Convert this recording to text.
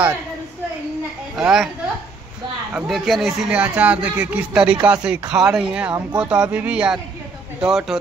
अब देखिए ना, इसीलिए अचार देखिए किस तरीका से खा रही हैं। हमको तो अभी भी यार डॉट।